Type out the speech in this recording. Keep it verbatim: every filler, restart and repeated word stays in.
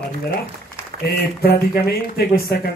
Arriverà. E praticamente questa canzone.